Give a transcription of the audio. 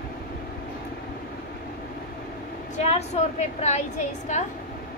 400 रुपये प्राइस है इसका।